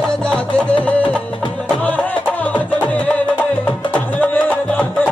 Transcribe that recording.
जाते थे। मिलना है क्या अजमेर में, अजमेर जाते।